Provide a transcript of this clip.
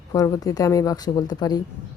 পরবর্তীতে আমি বাক্স খুলতে পারি।